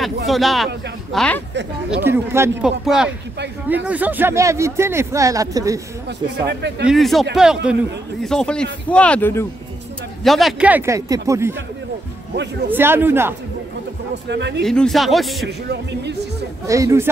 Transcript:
Cela, hein, et qui nous prennent pour quoi? Ils nous ont jamais invités, les frères, à la télé. C'est ça. Ils nous ont peur de nous. Ils ont les foi de nous. Il y en a qu'un qui a été poli. C'est Hanouna. Il nous a reçus. Et il nous